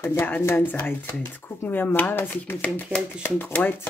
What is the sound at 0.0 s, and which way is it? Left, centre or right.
Speech, left.